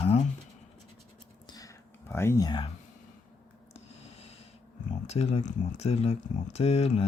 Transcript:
Fajnie. Motylek, motylek, motylek.